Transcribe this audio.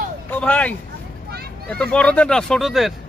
ও ভাই, এ তো বড়দের না ছোটদের?